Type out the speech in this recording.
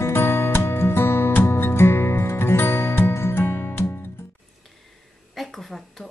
Ecco fatto.